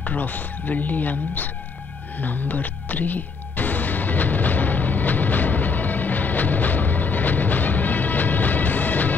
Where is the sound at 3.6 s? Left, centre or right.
Left.